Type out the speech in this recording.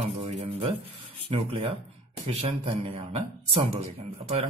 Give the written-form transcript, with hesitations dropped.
സംഭവിക്കുന്നത്? Nuclear fission തന്നെയാണ് സംഭവിക്കുന്നത്. അപ്പൊ.